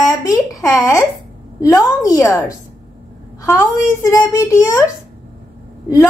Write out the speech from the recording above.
Rabbit has long ears. How is rabbit ears?